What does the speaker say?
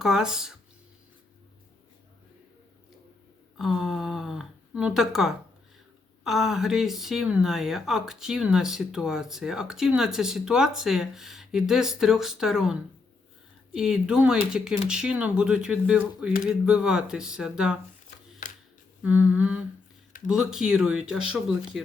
Наказ. Ну, така агресивна, активна ситуація. Активна ця ситуація йде з трьох сторон. І думають, яким чином будуть відбиватися. Да. Угу. Блокірують. А що блокірують?